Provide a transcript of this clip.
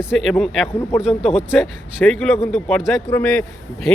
এবং এখনও পর্যন্ত হচ্ছে, সেইগুলো কিন্তু পর্যায়ক্রমে ভেঙে।